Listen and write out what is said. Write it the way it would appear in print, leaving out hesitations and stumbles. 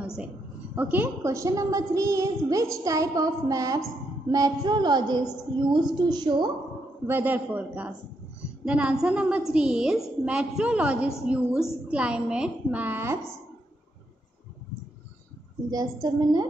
से। Okay, question number 3 is which type of maps meteorologists use to show weather forecast? Then answer number 3 is meteorologists use climate maps. Just a minute.